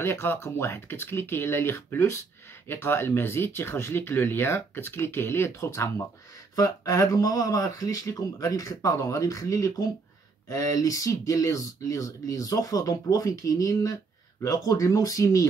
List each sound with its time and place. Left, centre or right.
0.0 s speech: left